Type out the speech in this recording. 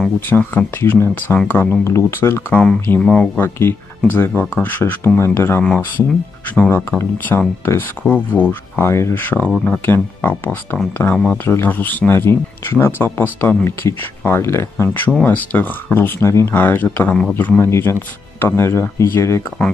Անվտանգության խնդիրն են ցանկանում լուծել կամ հիմա ուղղակի ձևական շեշտում են դրա մասին, շնորհակալության տեսքով, որ հայերը շարունակեն ապաստան տրամադրել ռուսներին։ Չնայած ապաստան մի քիչ այլ է հնչում, այստեղ ռուսներին հայերը տրամադրում են իրենց տները 3